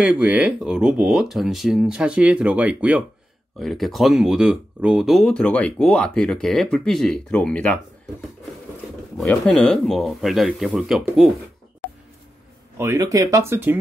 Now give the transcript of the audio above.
웨이브의 로봇 전신샷이 들어가 있고요. 이렇게 건 모드로도 들어가 있고 앞에 이렇게 불빛이 들어옵니다. 뭐 옆에는 뭐 별다를 게 볼 게 없고 이렇게 박스.